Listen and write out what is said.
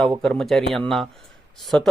व कर्मचारी यांना सतत.